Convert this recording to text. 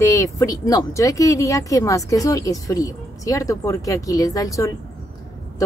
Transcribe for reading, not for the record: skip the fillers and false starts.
De frío. No, yo diría que más que sol es frío, ¿cierto? Porque aquí les da el sol.